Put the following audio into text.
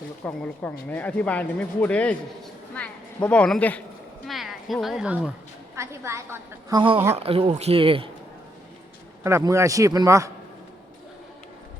คนละกล้องคนละกล้องไหนอธิบายเดี๋ยวไม่พูดเด้ ไม่ บ่บอกน้ำเด้ ไม่อะ โอ้ เดี๋ยวเขา โห อธิบายตอนตัด เฮาโอเคระดับมืออาชีพมันบ่